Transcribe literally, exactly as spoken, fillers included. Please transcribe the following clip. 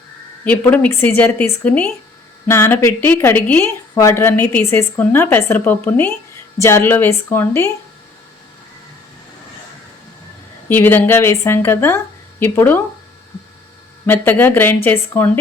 ఇప్పుడు mixie jar తీసుకుని నానబెట్టి కడిగి వాటర్ అన్నీ తీసేసుకున్న పెసరపప్పుని జార్లో వేసుకోండి. ఈ విధంగా వేసాం కదా, ఇప్పుడు మెత్తగా గ్రైండ్ చేసుకోండి.